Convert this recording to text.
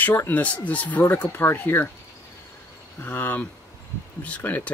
Shorten this vertical part here. I'm just going to